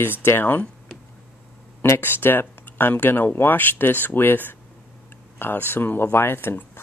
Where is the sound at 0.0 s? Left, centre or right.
Left.